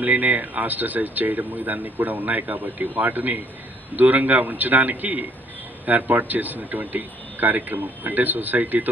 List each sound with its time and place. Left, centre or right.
0.0 s speech: right